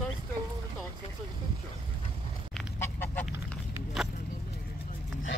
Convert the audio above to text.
Stand still with all the ducks, I'll take a picture.